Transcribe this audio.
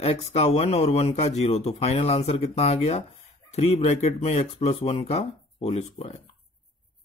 x का 1 और 1 का 0, तो फाइनल आंसर कितना आ गया 3 ब्रैकेट में x plus 1 का होल स्क्वायर।